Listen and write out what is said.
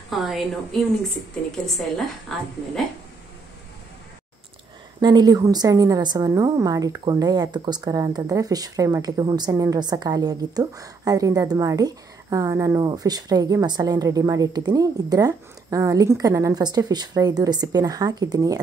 ಏನು ಈವ್ನಿಂಗ್ ಸಿಗ್ತೀನಿ ಕೆಲಸ ಎಲ್ಲ ಆದಮೇಲೆ. ನಾನಿಲ್ಲಿ ಹುಣಸೆಹಣ್ಣಿನ ರಸವನ್ನು ಮಾಡಿಟ್ಕೊಂಡೆ. ಯಾತಕ್ಕೋಸ್ಕರ ಅಂತಂದರೆ ಫಿಶ್ ಫ್ರೈ ಮಾಡಲಿಕ್ಕೆ ಹುಣಸೆಹಣ್ಣಿನ ರಸ ಖಾಲಿಯಾಗಿತ್ತು. ಅದರಿಂದ ಅದು ಮಾಡಿ ನಾನು ಫಿಶ್ ಫ್ರೈಗೆ ಮಸಾಲೆಯನ್ನು ರೆಡಿ ಮಾಡಿ ಇಟ್ಟಿದ್ದೀನಿ. ಇದರ ಲಿಂಕನ್ನು ನಾನು ಫಸ್ಟೇ ಫಿಶ್ ಫ್ರೈದು ರೆಸಿಪಿಯನ್ನು ಹಾಕಿದ್ದೀನಿ.